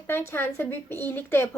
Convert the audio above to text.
Kendinize büyük bir iyilik de yapabilirsiniz.